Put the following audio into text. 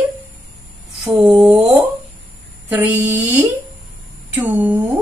4, 3, 2.